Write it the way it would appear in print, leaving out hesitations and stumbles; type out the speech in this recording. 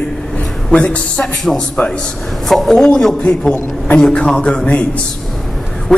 With exceptional space for all your people and your cargo needs.